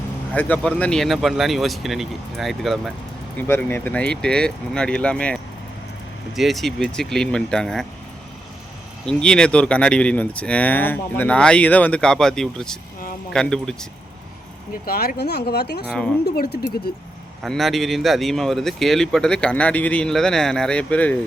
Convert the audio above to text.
அதுக்கப்புறம் தான் நீ என்ன பண்ணலான்னு யோசிக்கணும். இன்னைக்கு ஞாயிற்றுக்கிழமை. இங்கே பாருங்க, நேற்று நைட்டு முன்னாடி எல்லாமே ஜேசிபி வச்சு க்ளீன் பண்ணிட்டாங்க. இங்கேயும் நேற்று ஒரு கண்ணாடி விரியன் வந்துச்சு. இந்த நாய் தான் வந்து காப்பாற்றி விட்டுருச்சு, கண்டுபிடிச்சி. இங்க காருக்கு வந்து அங்க பாத்தீங்கன்னா சுருண்டு படுத்துட்டு இருக்குது. கண்ணாடி விரியன் தான் அதிகமாக வருது. கேள்விப்பட்டதே கண்ணாடி விரியனில் தான் நிறைய பேர்.